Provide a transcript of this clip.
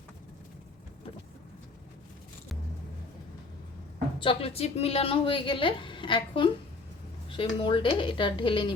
Chocolate chip মিলানো হয়ে গেলে এখন সেই মোল্ডে এটা ঢেলে নিব।